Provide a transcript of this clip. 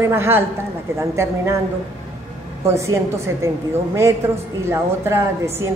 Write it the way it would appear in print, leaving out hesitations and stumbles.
Más alta, la que están terminando, con 172 metros, y la otra de